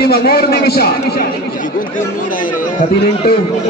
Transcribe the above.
3 ನಿಮಿಷ 18.